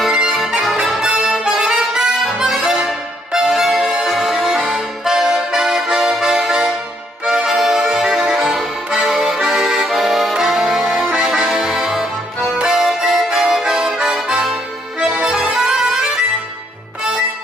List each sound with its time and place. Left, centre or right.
0.0 s music: centre
1.0 s accordion: centre
2.5 s music: centre
4.6 s accordion: centre
6.4 s music: centre
9.5 s accordion: centre
11.1 s music: centre
11.5 s accordion: centre
15.5 s music: centre